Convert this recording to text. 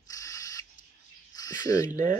Şöyle.